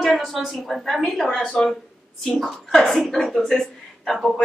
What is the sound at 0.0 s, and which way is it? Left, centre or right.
A woman's voice, centre.